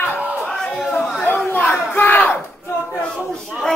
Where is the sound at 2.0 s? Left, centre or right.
Left.